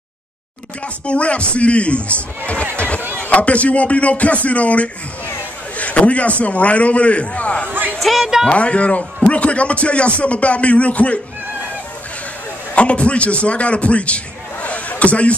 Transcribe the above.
Gospel rap CDs. I bet you won't be no cussing on it. And we got something right over there. $10. All right. Real quick, I'm going to tell y'all something about me real quick. I'm a preacher, so I got to preach. Because I used